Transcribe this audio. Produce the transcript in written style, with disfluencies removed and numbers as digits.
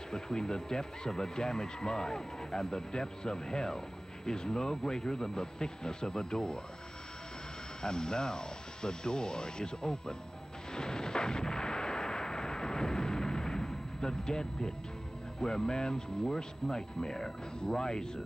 Between the depths of a damaged mine and the depths of hell is no greater than the thickness of a door. And now the door is open. The dead pit, where man's worst nightmare rises.